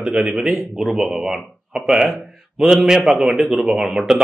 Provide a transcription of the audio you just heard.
அதிபதி குரு பகவான். அப்போ முதன்மையாக பார்க்க வேண்டிய குரு பகவான் மட்டும்தான்.